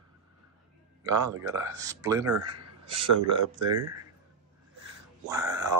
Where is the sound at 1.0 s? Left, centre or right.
Centre.